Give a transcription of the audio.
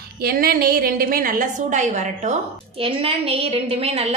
எண்ணெய் நெய் ரெண்டுமே நல்லா சூடாகி வரட்டும். எண்ணெய் நெய் ரெண்டுமே நல்லா